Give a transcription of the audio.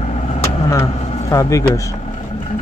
Ана пробегаш.